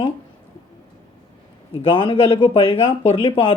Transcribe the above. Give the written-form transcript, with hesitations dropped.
గానుగలకు పైగా పొర్లిపారు.